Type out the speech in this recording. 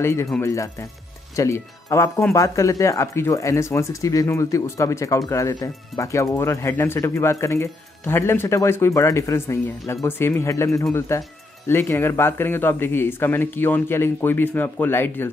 ही देखने को मिल जाते हैं। चलिए अब आपको हम बात कर लेते हैं आपकी जो NS 160 देखने को मिलती है उसका भी चेकआउट करा देते हैं। बाकी आप overall headlamp setup की बात करेंगे तो headlamp setup wise कोई बड़ा डिफरेंस नहीं है, लगभग सेम ही हेडलैम्प देखने को मिलता है। लेकिन अगर बात करेंगे तो आप देखिए इसका मैंने की ऑन किया लेकिन कोई भी इसमें आपको लाइट जलती